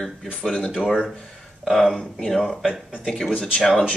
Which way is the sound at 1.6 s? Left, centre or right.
Centre.